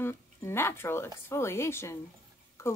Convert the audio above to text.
Natural exfoliation.